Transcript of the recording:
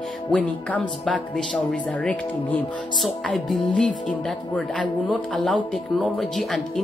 When he comes back, they shall resurrect in him. So I believe in that word. I will not allow technology and